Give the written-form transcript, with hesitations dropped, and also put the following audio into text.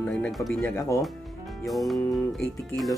Nagpabinyag ako, yung 80 kilos.